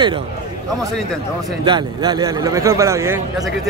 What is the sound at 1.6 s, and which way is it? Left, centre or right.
Speech, centre.